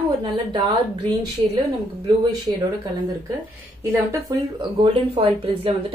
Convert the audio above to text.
ஒரு நல்ல dark green ஷேட்ல நமக்கு ப்ளூ ஷேடோட கலந்துருக்கு. இதுல வந்துட்டு full golden foil பிரிண்ட்ஸ்ல வந்துட்டு.